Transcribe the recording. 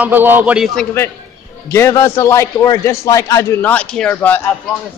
Below, what do you think of it? Give us a like or a dislike. I do not care, but as long as